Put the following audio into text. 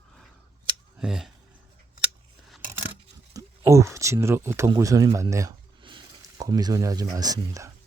예. 어우, 덩굴손이 많네요. 거미손이 아주 많습니다.